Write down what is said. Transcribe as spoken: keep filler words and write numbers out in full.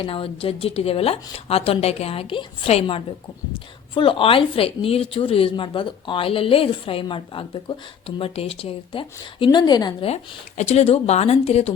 ನಾವು ಜಜ್ಜಿಟ್ಟಿದ್ದೇವಲ್ಲ, ಆ ತೊಂಡೆಕಾಯಿ ಹಾಕಿ ಫ್ರೈ ಮಾಡಬೇಕು. Full oil fry, ನೀರು ಚೂರು ಯೂಸ್ ಮಾಡಬಾರ್ದು, ಆಯಿಲಲ್ಲೇ ಇದು ಫ್ರೈ ಮಾಡಿ ಆಗಬೇಕು. ತುಂಬ ಟೇಸ್ಟಿಯಾಗಿರುತ್ತೆ. ಇನ್ನೊಂದು ಏನಂದರೆ, ಆ್ಯಕ್ಚುಲಿ ಇದು ಬಾಣಂತಿರಿಗೆ ತುಂಬ.